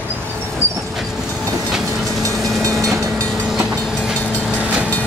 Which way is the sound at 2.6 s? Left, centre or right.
Right.